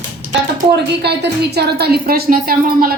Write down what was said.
आता पोरगी काहीतरी विचारत आली प्रश्न, त्यामुळे मला.